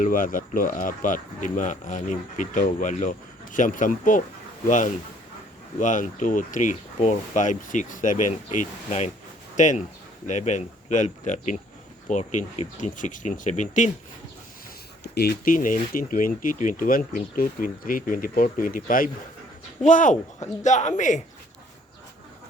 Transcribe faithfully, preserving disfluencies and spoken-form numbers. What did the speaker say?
Dalawa, tatlo, apat, lima, anim, pito, walo, siyam, sampo. One, one, two, three, four, five, six, seven, eight, nine, ten, eleven, twelve, thirteen, fourteen, fifteen, sixteen, seventeen, eighteen, nineteen, twenty, twenty-one, twenty-two, twenty-three, twenty-four, twenty-five. Wow! Ang dami!